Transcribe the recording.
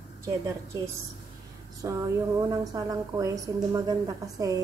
Cheddar cheese. So, yung unang salang ko is hindi maganda kasi.